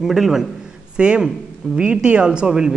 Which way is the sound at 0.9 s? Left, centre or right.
Centre.